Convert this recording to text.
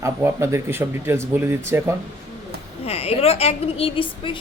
আপু আপনাদেরকে সব ডিটেলস বলে দিচ্ছে এখন। হ্যাঁ, এগুলো একদম ঈদ।